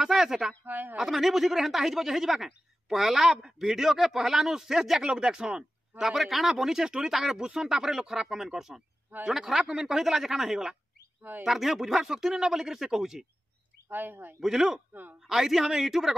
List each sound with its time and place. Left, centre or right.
0.0 s speech: centre
0.7 s speech: right
0.9 s a man's voice: centre
13.8 s speech: right
14.4 s speech: centre